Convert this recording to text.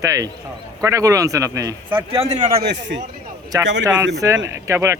তাই কয়টা গরু আনছেন আপনি? চারটে আনছেন, এটা এসছি। চারটা আনছেন, কেবল।